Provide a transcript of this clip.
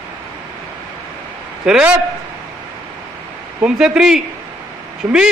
Charat. Pumse 3. Shumbi.